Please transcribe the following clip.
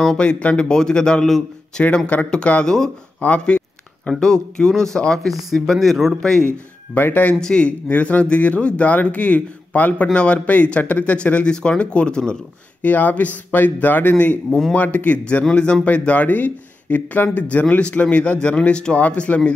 తమపై ఇట్లాంటి భౌతిక దాడులు చేయడం కరెక్ట్ కాదు అంటూ Q News office సిబ్బంది రోడ్డుపై బైఠాయించి నిరసనకు దిగిర్రు. దాడికి పాల్పడిన వారిపై చట్టరీత్యా చర్యలు తీసుకోవాలని కోరుతున్నారు. ఈ ఆఫీస్పై దాడిని ముమ్మాటికి జర్నలిజంపై దాడి, ఇట్లాంటి జర్నలిస్టుల మీద, జర్నలిస్టు ఆఫీసుల మీద.